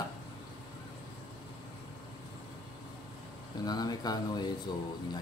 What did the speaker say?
斜めからの映像になり